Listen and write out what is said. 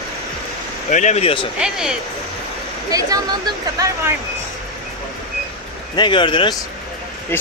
Öyle mi diyorsun? Evet. Heyecanlandığım kadar varmış. Ne gördünüz?